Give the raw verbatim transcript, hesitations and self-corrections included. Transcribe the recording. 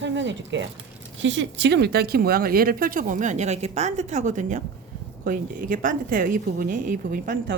설명해 줄게요. 깃이, 지금 일단 깃 모양을 얘를 펼쳐보면 얘가 이렇게 반듯하거든요. 거의 이제 이게 반듯해요. 이 부분이 이 부분이 반듯하고.